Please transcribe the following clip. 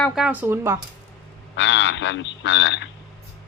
990 บอก นั่นแหละ